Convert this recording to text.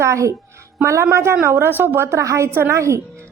आहे. मला माझ्या नवऱ्यासोबत राहायचं नाही.